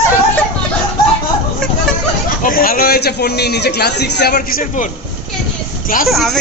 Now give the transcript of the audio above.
ও ভালো হয়েছে ফোন নিয়ে নিচে, ক্লাস 6-এ আবার কিসের ফোন? ক্লাস।